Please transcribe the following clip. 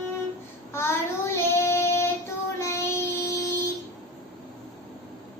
அருளே துணை.